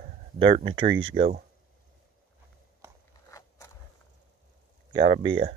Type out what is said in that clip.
Dirt in the trees go. Gotta be a